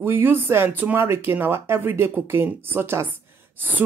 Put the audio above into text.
We use turmeric in our everyday cooking, such as soup.